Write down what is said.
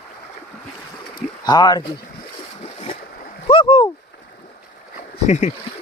हार गई।